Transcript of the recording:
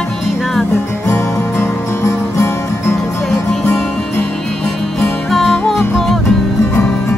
になっても奇跡は起こる。